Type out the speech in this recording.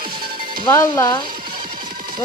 Valla.